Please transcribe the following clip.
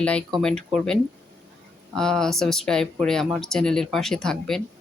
Like comment করবেন, subscribe করে আমার চ্যানেলের পাশে থাকবেন।